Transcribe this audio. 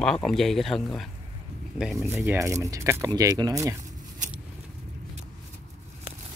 Bó cọng dây cái thân các bạn. Đây mình đã vào và mình sẽ cắt cọng dây của nó nha.